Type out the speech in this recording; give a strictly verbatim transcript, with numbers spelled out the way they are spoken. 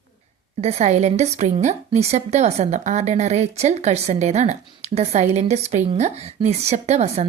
The silent spring, നിശബ്ദ വസന്തം ആരുടെയാണ്? Rachel കഴ്സന്റേതാണ്. The silent spring, നിശബ്ദ വസന്തം.